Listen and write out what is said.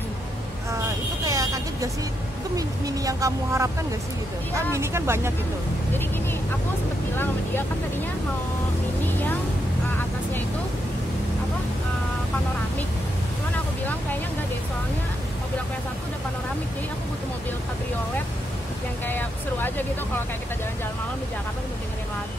Itu kayak kaget gak sih? Itu Mini yang kamu harapkan gak sih gitu? Iya. Kan Mini kan banyak gitu. Jadi gini, aku sempet bilang sama dia kan tadinya mau Mini yang atasnya itu apa panoramik. Cuman aku bilang kayaknya enggak deh, soalnya mobil aku yang satu udah panoramik, jadi aku butuh mobil kabriolet yang kayak seru aja gitu kalau kayak kita jalan-jalan malam di Jakarta sambil dengerin lagu.